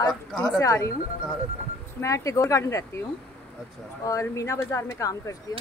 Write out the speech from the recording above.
से आ रही हूँ। मैं टैगोर गार्डन रहती हूँ। अच्छा। और मीना बाज़ार में काम करती हूँ।